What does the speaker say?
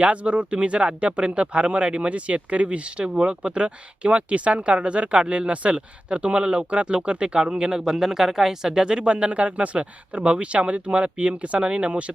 याचबरोबर तुम्ही जर अद्यापर्यंत फार्मर ID म्हणजे शेतकरी विशिष्ट ओळखपत्र किंवा किसान कार्ड जर काढलेलं नसेल तर तुम्हाला लवकरात लवकर ते काढून घेणं बंधनकारक आहे. सध्या जरी बंधनकारक नसलं तर भविष्यामध्ये तुम्हाला PM किसान आणि नमो.